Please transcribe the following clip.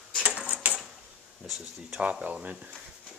This is the top element.